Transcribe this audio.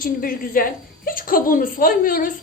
İçini bir güzel. Hiç kabuğunu soymuyoruz.